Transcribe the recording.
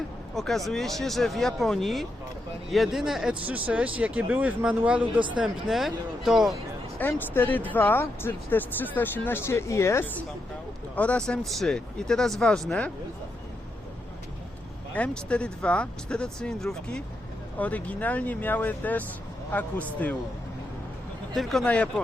Okazuje się, że w Japonii jedyne E36, jakie były w manualu dostępne, to M42, czy też 318 IS oraz M3. I teraz ważne, M42 czterocylindrówki oryginalnie miały też aku z tyłu. Tylko na Japonii.